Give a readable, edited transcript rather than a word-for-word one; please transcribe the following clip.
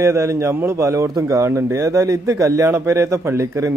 ഏതായാലും നമ്മൾ പലയിടത്തും കാണുന്നുണ്ട്. ഏതായാലും ഇത് കല്യാണപ്പേരത്തെ പള്ളിക്കറി.